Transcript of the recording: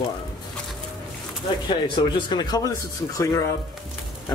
Okay, so we're just going to cover this with some cling wrap.